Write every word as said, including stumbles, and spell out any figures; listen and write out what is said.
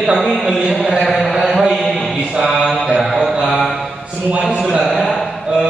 Kami melihat karya-karya yang lain, lukisan, terakota, semuanya sebenarnya.